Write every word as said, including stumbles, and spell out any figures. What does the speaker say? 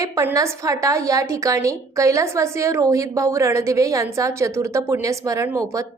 पन्नास फाटा या ठिकाणी कैलासवासीय रोहित भाऊ रणदिवे यांचा चतुर्थ पुण्यस्मरण मोफत.